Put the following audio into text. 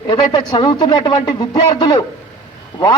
ఏదైతే చదువుతున్నటువంటి విద్యార్థులు.